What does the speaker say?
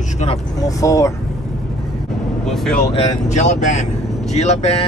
Just gonna move forward. We feel in Jilalan.